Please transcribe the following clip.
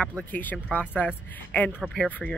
Application process and prepare for your